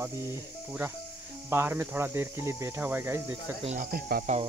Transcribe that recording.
अभी पूरा बाहर में थोड़ा देर के लिए बैठा हुआ है गाइस, देख सकते हैं यहाँ पे पापा।